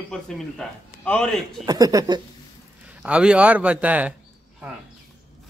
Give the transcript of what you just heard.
ऊपर से मिलता है। और एक चीज अभी और बचा है। हाँ।